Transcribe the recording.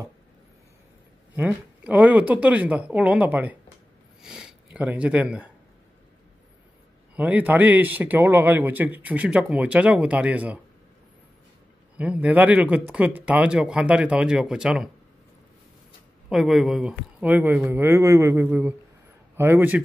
응? 어이구, 또 떨어진다. 올라온다, 빨리. 그래, 이제 됐네. 이 다리, 이 새끼 올라와가지고, 저 중심 잡고 뭐 어쩌자고, 다리에서. 응? 내 다리를 다 얹어갖고, 한 다리 다 얹어갖고 있잖아. 어이구, 어이구, 어이구. 어이구, 어이구, 어이구, 어이구, 어이구, 어이구, 어이구. 아이고, 집.